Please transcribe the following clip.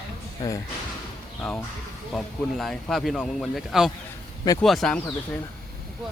เออ เอาขอบคุณหลายพาพี่น้องเมืองบรรยากาศเอาแม่ครัวสามข่อยไปใช้นะ